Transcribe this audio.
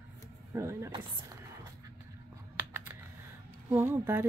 Really nice. Well, that